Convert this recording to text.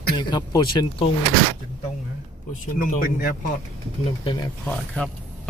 นี่ครับโปเชนตง จินตงฮะ โปเชนตง พนมเปญ Airport พนมเปญ Airport ครับ